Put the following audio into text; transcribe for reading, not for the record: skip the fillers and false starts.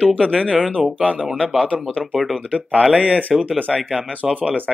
தூக்கத்துலேருந்து எழுந்து உட்கார்ந்த உடனே பாத்ரூம் போயிட்டு வந்துட்டு தலையை செவுத்துல சாய்க்காம சோஃபால.